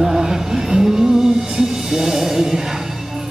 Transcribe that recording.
You today.